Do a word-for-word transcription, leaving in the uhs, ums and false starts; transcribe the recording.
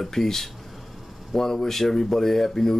Peace. Want to wish everybody a happy new